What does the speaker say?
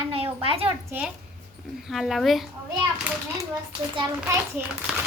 આનો એવો બાજોટ છે. હાલ હવે. હવે આપણું મેન વસ્તુ ચાલુ થાય છે.